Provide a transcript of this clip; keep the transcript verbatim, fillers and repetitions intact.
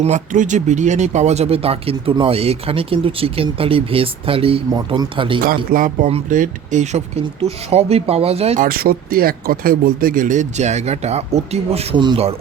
মাত্রই যে বিরিয়ানি পাওয়া যাবে তা কিন্তু নয়, এখানে কিন্তু চিকেন থালি, ভেজ থালি, মটন থালি, কাতলা, পমফ্রেট এইসব কিন্তু সবই পাওয়া যায়। আর সত্যি এক কথায় বলতে গেলে জায়গাটা অতীব সুন্দর।